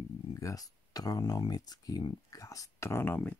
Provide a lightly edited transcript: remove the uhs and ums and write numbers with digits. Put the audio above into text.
Gastronomickým.